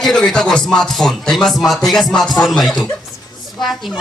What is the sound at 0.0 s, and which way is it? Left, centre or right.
A man's voice, centre.